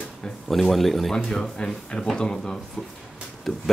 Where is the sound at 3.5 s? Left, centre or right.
Centre.